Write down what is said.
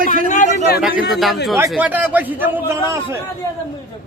ওটা কিন্তু দাম চলছে। কয় টাকা কই সেটা মোর জানা আছে।